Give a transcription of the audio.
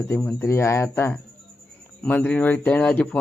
તે મંત્રી આવ્યા હતા. મંત્રીને વળી 3 વાગે ફોન.